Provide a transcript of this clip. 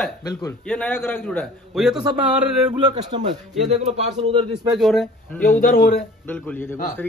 बिल्कुल। ये नया ग्राहक जुड़ा है और ये तो सब हमारे रेगुलर कस्टमर। ये देख लो पार्सल उधर डिस्पैच हो रहे हैं, ये उधर हो रहे हैं। बिल्कुल, ये देखो।